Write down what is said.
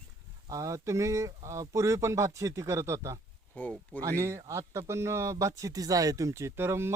तुम्ही पूर्वी पण भात शेती करत होता? हो, पूर्वी. आणि आत्ता पण भात शेतीच आहे तुमची, तर.